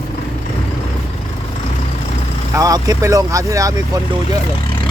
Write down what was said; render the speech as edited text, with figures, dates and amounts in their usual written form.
เอาคลิปไปลงคราวที่แล้วมีคนดูเยอะเลย